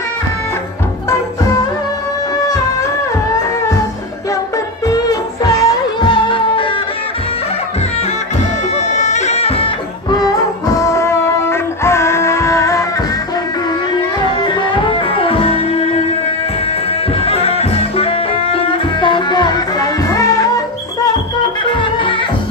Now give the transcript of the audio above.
Yang penting sayang. Bohong ah, bohong. Cinta dan sayang.